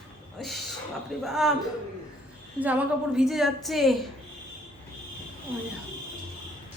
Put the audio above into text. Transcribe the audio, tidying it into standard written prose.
ইস, বাপরে বাপ, জামা কাপড় ভিজে যাচ্ছে।